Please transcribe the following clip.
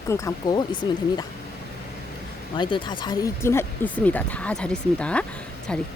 감고 있으면 됩니다. 아이들 다 잘 있긴 있습니다. 다 잘 있습니다. 잘.